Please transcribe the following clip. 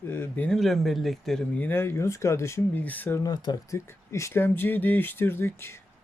Benim RAM belleklerimi yine Yunus kardeşim bilgisayarına taktık. İşlemciyi değiştirdik.